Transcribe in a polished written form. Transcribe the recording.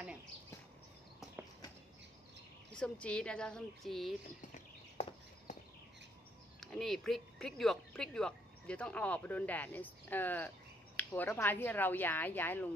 เนี่ย ส้มจี๊ดนะจ๊ะส้มจี๊ด อันนี้พริกหยวกพริกหยวกเดี๋ยวต้องเอาออกไปโดนแดดเนี่ย โหระพาที่เราย้ายลง